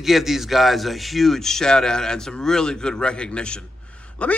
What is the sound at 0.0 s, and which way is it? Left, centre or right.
A man's voice, centre.